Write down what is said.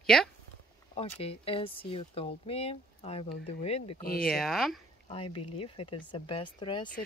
Yeah? Okay, as you told me, I will do it because I believe it is the best recipe.